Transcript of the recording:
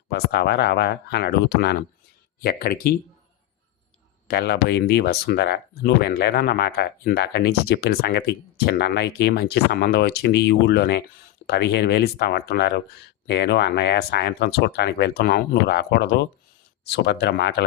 వస్తావా రావా అని అడుగుతున్నాను. ఎక్కడికి? తెల్లబోయింది వసుంధర. నువ్వు వినలేదన్నమాట ఇందాకడి నుంచి చెప్పిన సంగతి. చిన్నన్నయ్యకి మంచి సంబంధం వచ్చింది ఈ ఊళ్ళోనే. 15,000 ఇస్తామంటున్నారు. నేను అన్నయ్య సాయంత్రం చూడటానికి వెళ్తున్నాం, నువ్వు రాకూడదు. సుభద్ర మాటలు.